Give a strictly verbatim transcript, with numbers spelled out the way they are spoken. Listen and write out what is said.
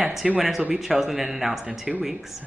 Yeah, two winners will be chosen and announced in two weeks.